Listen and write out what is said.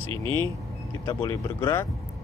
Ini kita boleh bergerak.